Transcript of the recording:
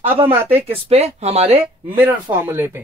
अब हम आते हैं किस पे, हमारे मिरर फॉर्मूले पे।